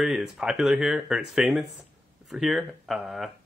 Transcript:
Is popular here, or is famous for here.